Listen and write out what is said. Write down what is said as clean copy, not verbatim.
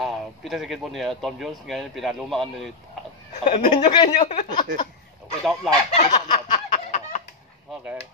Pinasikit po ni Tom Jones, ngayon pinaluma ka ni Ano nyo kanyo? Without love. Without love. Okay.